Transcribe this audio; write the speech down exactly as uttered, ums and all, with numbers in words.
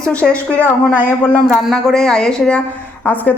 কিছু শেষ করে এখন আইয়া পড়লাম রান্না করে। আইয়া সেরা আজকে।